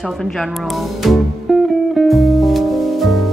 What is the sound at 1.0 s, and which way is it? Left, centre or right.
Speech, centre.